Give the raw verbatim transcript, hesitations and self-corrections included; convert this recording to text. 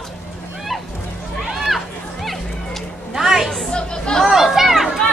Nice. Go, go, go. Go, Sarah!